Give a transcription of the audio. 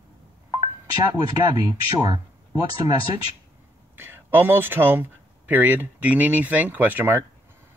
Chat with Gabby, sure. What's the message? Almost home, period. Do you need anything? Question mark.